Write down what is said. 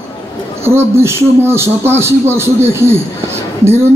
र विश्वमा 87 वर्षदेखि।